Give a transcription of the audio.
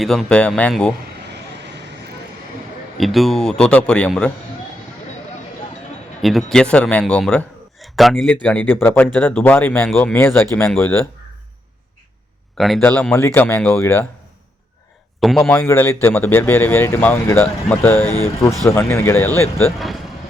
ಇದೊಂದು ಮ್ಯಾಂಗೋ, ಇದು ತೋತಾಪುರಿ ಅಂಬ್ರ, ಇದು ಕೇಸರ್ ಮ್ಯಾಂಗೋ ಅಂಬ್ರ. ಕಾಣ್ ಇಲ್ಲಿ ಕಾಣ್ ಇಡೀ ಪ್ರಪಂಚದ ದುಬಾರಿ ಮ್ಯಾಂಗೋ ಮೇಜಾಕಿ ಮ್ಯಾಂಗೋ ಇದು. ಕಾಣ್ ಇದೆಲ್ಲ ಮಲ್ಲಿಕಾ ಮ್ಯಾಂಗೋ ಗಿಡ. ತುಂಬ ಮಾವಿನ ಗಿಡ ಎಲ್ಲ ಇತ್ತು, ಮತ್ತು ಬೇರೆ ಬೇರೆ ವೆರೈಟಿ ಮಾವಿನ ಗಿಡ ಮತ್ತು ಈ ಫ್ರೂಟ್ಸ್ ಹಣ್ಣಿನ ಗಿಡ ಎಲ್ಲ ಇತ್ತು.